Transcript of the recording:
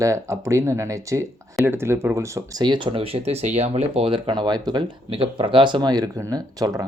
அப்படின்னு நினச்சி மேலிடத்தில் இருப்பவர்கள் செய்ய சொன்ன விஷயத்தை செய்யாமலே போவதற்கான வாய்ப்புகள் மிக பிரகாசமாக இருக்குன்னு சொல்கிறாங்க.